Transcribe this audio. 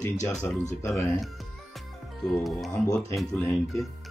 3-4 सालों से कर रहे हैं, तो हम बहुत थैंकफुल हैं इनके।